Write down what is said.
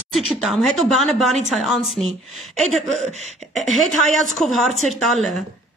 չտամ, հետո բանը բանից անցնի։ Այդ հետ հայացքով հարցեր տալը։